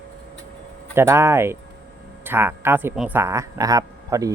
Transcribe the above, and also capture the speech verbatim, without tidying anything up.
จะได้ ฉาก เก้าสิบ องศานะครับ พอดี